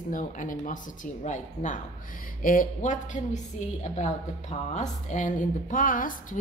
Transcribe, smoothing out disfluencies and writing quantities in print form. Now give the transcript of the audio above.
No animosity right now. What can we see about the past? And in the past,